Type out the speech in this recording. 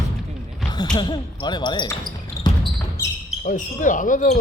말해 말해. 아니 수비 안 하잖아.